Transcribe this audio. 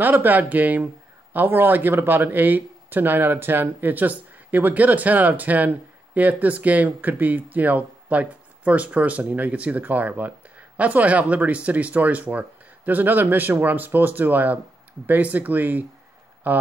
Not a bad game. Overall, I give it about an 8 to 9 out of 10. It would get a 10 out of 10 if this game could be, you know, like first person. You know, you could see the car, but that's what I have Liberty City Stories for. There's another mission where I'm supposed to basically